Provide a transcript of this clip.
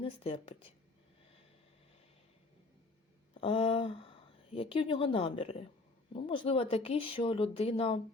Не стерпить. А які в нього наміри? Ну, можливо, такі, що людина.